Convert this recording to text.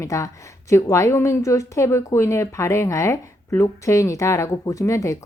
즉 와이오밍주 스테이블 코인을 발행할 블록체인이다라고 보시면 될